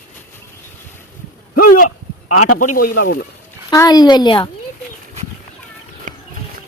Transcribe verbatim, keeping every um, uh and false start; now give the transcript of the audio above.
അയ്യോ, ആട്ടപ്പൊടി പോയി എന്നാ. ആ, ഇല്ല.